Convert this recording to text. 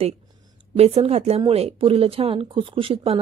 बेसन घातल्यामुळे पुरीला छान खुसखुशीतपणा.